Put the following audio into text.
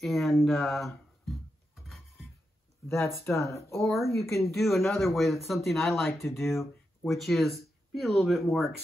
And that's done. Or you can do another way, that's something I like to do, which is be a little bit more